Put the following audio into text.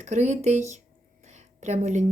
Відкритий, прямолінійний.